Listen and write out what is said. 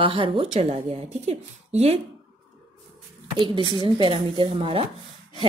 बाहर वो चला गया है, ठीक है। ये एक डिसीजन पैरामीटर हमारा है।